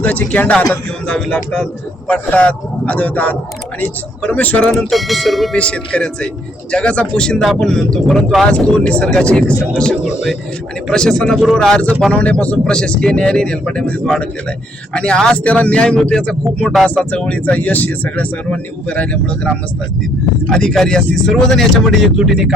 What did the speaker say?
दुधाची कॅन्डा हातात घेऊन जावी लागतात, पडतात, आदळतात. आणि परमेश्वरानंतर दुसरं रूप हे शेतकऱ्याचं आहे. जगाचा पोशिंदा आपण म्हणतो, परंतु आज तो निसर्गाची एक संघर्ष करतोय आणि प्रशासनाबरोबर अर्ज बनवण्यापासून प्रशासकीय न्यायालयीन हेलपाट्यामध्ये तो अडकलेला आहे आणि आज त्याला न्याय मिळतो याचा खूप मोठा असा चळवळीचा यश हे सगळ्या सर्वांनी उभे राहिल्यामुळं ग्रामस्थ असतील, अधिकारी असतील, सर्वजण याच्यामध्ये एकजुटीने.